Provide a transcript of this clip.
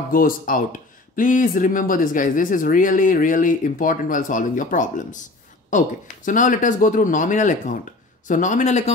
Goes out. Please remember this, guys. This is really, really important while solving your problems. Okay, so now let us go through nominal account. So nominal account.